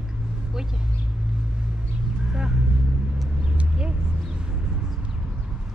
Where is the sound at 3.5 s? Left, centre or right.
Right.